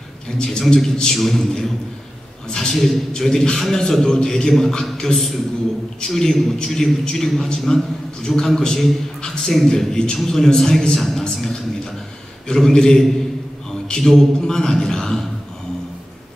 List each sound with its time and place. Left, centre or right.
0.4 s a man's voice: centre